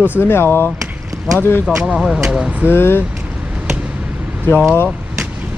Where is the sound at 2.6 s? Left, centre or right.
Left.